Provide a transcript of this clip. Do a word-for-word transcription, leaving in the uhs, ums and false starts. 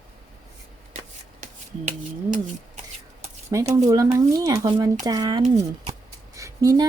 อืม ไม่ต้องดูแล้วมั้งเนี่ย คนวันจันทร์ มีหน้า